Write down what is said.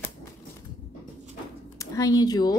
Rainha de